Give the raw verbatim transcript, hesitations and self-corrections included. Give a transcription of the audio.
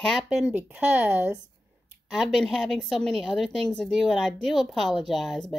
Happened because I've been having so many other things to do, and I do apologize, but